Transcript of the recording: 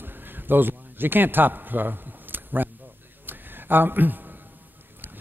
those lines. You can't top Rimbaud.